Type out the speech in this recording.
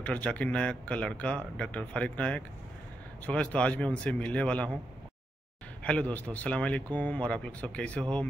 Doctor Zakir नायक का लड़का doctor फारिक नायक। So guys, तो आज मैं उनसे मिलने वाला हूँ। हेलो दोस्तों, अस्सलाम वालेकुम। और आप लोग सब कैसे हो?